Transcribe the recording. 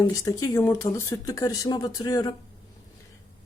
Başlangıçtaki yumurtalı sütlü karışıma batırıyorum.